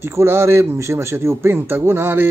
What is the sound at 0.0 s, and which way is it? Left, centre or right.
A man's voice, right.